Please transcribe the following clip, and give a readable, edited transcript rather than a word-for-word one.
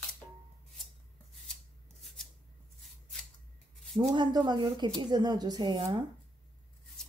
무 한 도막 이렇게 삐져 넣어주세요.